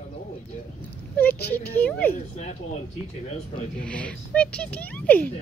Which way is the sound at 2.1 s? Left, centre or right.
Left.